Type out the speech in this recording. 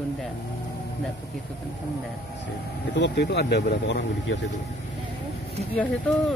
Enggak begitu kenceng, enggak. Itu waktu itu ada berapa orang di kios itu? Di kios itu.